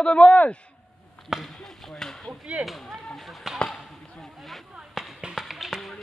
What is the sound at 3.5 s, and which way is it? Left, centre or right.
Basketball bounce, centre.